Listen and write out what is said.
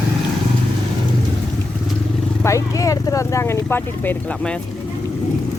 பைக்கே எடுத்துகிட்டு வந்து அங்கே நிப்பாட்டிட்டு போயிருக்கலாமே.